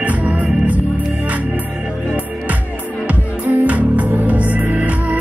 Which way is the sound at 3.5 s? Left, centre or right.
Right.